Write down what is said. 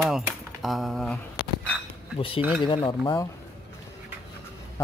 Businya juga normal.